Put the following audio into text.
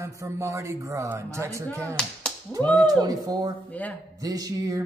For Mardi Gras in Texarkana. 2024. Yeah. This year.